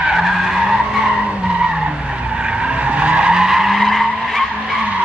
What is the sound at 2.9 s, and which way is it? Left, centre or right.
Skidding, right.